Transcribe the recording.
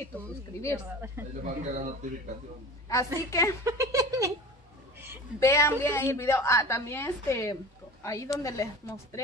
Suscribirse. Ahí le va a quedar la notificación. Así que vean bien ahí el video. Ah, también ahí donde les mostré.